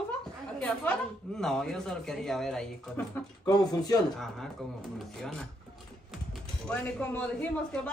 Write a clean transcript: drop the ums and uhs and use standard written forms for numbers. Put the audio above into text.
Aquí afuera. No, yo solo quería ver ahí cómo funciona. Ajá, cómo funciona. Bueno, y como dijimos que va.